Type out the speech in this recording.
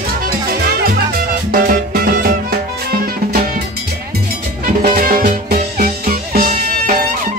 (no speech)